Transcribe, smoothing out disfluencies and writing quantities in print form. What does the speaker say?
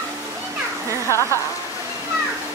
Ja.